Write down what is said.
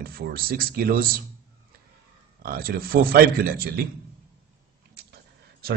46 kilos, actually 45 kilo actually. Sorry.